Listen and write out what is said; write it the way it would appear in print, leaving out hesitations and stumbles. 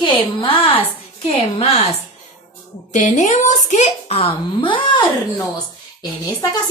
¿Qué más? ¿Qué más? Tenemos que amarnos. En esta casita.